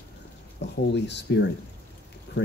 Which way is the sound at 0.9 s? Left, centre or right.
Left.